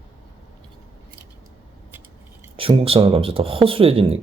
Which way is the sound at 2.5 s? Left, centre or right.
Right.